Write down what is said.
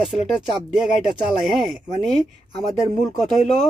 Accelerator চাপ দিয়ে গাড়িটা চালাই। হ্যাঁ, মানে আমাদের মূল কথা হইলো।